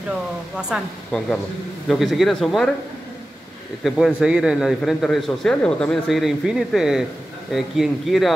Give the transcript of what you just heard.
Bazán. Juan Carlos. Los que se quieran sumar, te pueden seguir en las diferentes redes sociales o también seguir a Infinite, quien quiera.